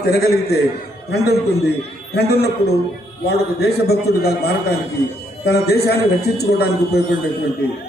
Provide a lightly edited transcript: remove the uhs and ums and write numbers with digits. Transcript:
తినగలిగితే కండుంటుంది. కండున్నప్పుడు వాడు ఒక దేశభక్తుడిగా మారటానికి, తన దేశాన్ని రక్షించుకోవడానికి ఉపయోగపడేటువంటి.